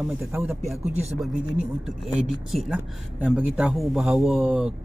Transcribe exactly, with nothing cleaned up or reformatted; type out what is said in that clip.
Ramai tak tahu, tapi aku just buat video ni untuk educate lah dan bagi tahu bahawa.